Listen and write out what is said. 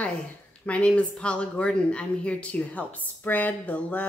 Hi, my name is Paula Gordon. I'm here to help spread the love.